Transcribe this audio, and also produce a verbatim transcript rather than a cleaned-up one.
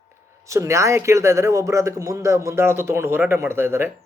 So ನ್ಯಾಯ ಕೇಳ್ತಾ ಇದ್ದಾರೆ, ಒಬ್ಬರು ಅದಕ್ಕೆ ಮುಂದೆ ಮುಂದಾಳತ್ವ ತೊಗೊಂಡು ಹೋರಾಟ ಮಾಡ್ತಾ ಇದ್ದಾರೆ.